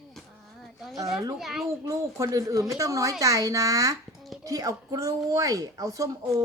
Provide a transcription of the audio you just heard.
ตรงนี้ ลูกลูกลูกคนอื่นๆ ไม่ต้องน้อยใจนะ ที่เอากล้วย เอาส้มโอ